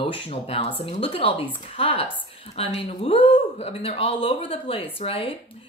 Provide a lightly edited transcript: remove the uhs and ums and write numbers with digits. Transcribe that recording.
Emotional balance. I mean, look at all these cups. I mean, woo! I mean, they're all over the place, right?